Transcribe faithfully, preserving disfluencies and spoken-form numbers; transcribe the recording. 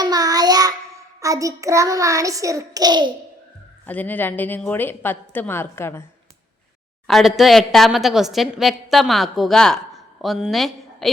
അതിക്രമമാണ് ശിർക്ക്. അതിന് രണ്ടിനും കൂടി പത്ത് മാർക്കാണ്. അടുത്ത എട്ടാമത്തെ ക്വസ്റ്റ്യൻ വ്യക്തമാക്കുക. ഒന്ന്.